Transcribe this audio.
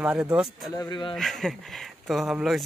हमारे दोस्त। Hello everyone. तो हम लोग।